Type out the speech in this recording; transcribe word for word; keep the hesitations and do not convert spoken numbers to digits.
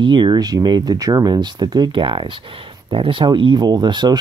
Years you made the Germans the good guys. That is how evil the